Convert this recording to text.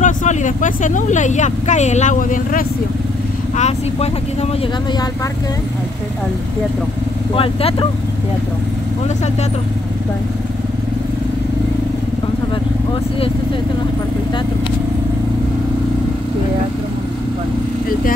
Sol y después se nubla y ya cae el agua bien recio. Así pues, aquí estamos llegando ya al parque. Al teatro. ¿O al teatro? Teatro. ¿Dónde está el teatro? Está. Vamos a ver. Oh, sí, este no es el parque, el teatro. Teatro municipal. El teatro.